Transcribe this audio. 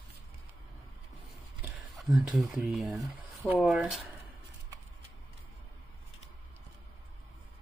1, 2, 3, and 4.